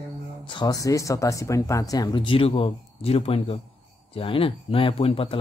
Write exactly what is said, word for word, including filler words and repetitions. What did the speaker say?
छ सय सतासी पोइन्ट पाँच चाहिँ हाम्रो जिरोको जिरो पोइन्टको होइन, नयाँ पोइन्ट पत्ता।